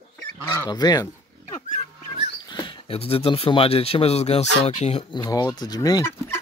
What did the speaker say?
Tá vendo? Eu tô tentando filmar direitinho, mas os gansos estão aqui em volta de mim.